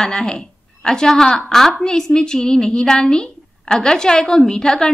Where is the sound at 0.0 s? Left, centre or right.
Centre.